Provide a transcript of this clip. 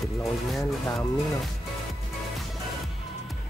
លយមែនដើមនេះណោះ។